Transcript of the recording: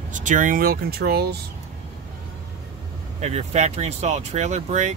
Steering wheel controls. Have your factory installed trailer brake.